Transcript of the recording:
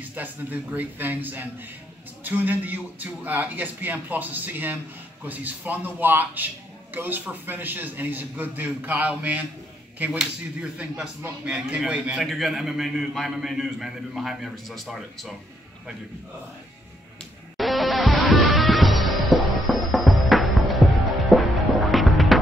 He's destined to do great things, and tune in to ESPN Plus to see him because he's fun to watch, goes for finishes, and he's a good dude. Kyle, man, can't wait to see you do your thing. Best of luck, man. Can't wait, man. Thank you again, MMA News, my MMA News, man. They've been behind me ever since I started, so thank you.